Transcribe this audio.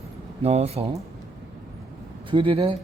넣어서 드릴에.